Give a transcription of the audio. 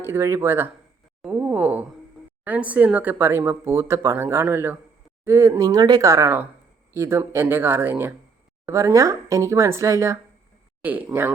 ഇതുവഴി പോയതാ. ഓ, ഫാൻസ് എന്നൊക്കെ പറയുമ്പോൾ പൂത്ത പണം കാണുമല്ലോ. ഇത് നിങ്ങളുടെ കാറാണോ? ഇതും എന്റെ കാറ് തന്നെയാണ്. പറഞ്ഞാൽ എനിക്ക് മനസ്സിലായില്ല. ഏയ്, ഞങ്ങൾ.